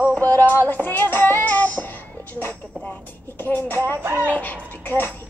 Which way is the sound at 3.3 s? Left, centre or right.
Left.